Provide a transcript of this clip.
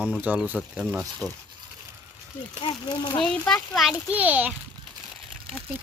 ચાલુ છે અત્યારે નાસ્તો. मेरे पास वाड़की है.